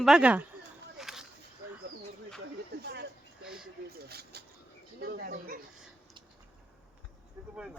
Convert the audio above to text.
बघा.